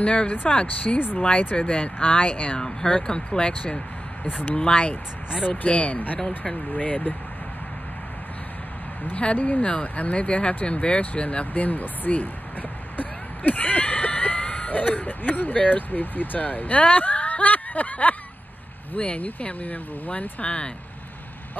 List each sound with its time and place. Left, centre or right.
0.0 s speech: left
0.3 s speech: left
1.6 s speech: left
4.3 s speech: left
4.6 s speech: left
6.1 s speech: centre
6.7 s speech: left
9.1 s speech: left